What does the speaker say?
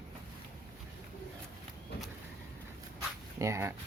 เนี่ยฮะ